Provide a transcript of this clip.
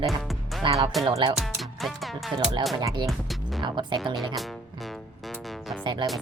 ด้วยครับเวลาเราขึ้นโหลดแล้วขึ้นโหลดแล้วไม่อยากยิงเอากด save ตรงนี้เลยครับ กด save เลยไม่